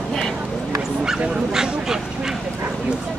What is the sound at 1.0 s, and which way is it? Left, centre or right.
Speech, centre.